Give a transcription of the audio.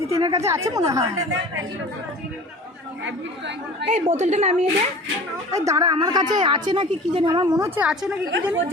তেনার কাছে আছে মনে হয়। এই বোতলটা নামিয়ে দে। এই দাঁড়া, আমার কাছে আছে নাকি কি জানি, আমার মনে হচ্ছে আছে নাকি কি জানি।